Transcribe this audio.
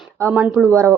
மண்புழு உரம்.